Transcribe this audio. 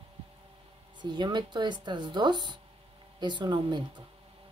Si yo meto estas dos, es un aumento.